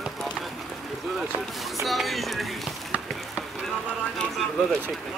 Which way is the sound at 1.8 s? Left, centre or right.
Centre.